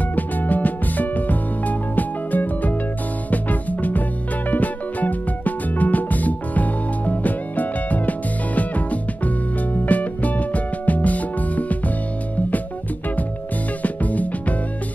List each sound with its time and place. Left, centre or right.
0.1 s music: left
13.8 s music: left